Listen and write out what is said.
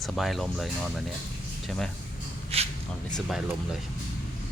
สบายลมเลยนอนแบบเนี้ยใช่ไหม นอนสบายลมเลย